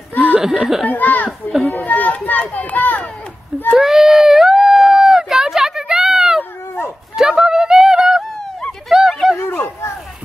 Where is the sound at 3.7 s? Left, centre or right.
Centre.